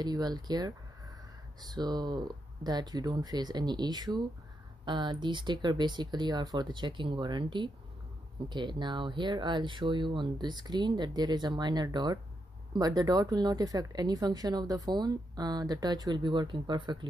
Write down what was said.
Very well care so that you don't face any issue. These sticker basically are for the checking warranty. Okay, now here I'll show you on the screen that there is a minor dot, but the dot will not affect any function of the phone. The touch will be working perfectly.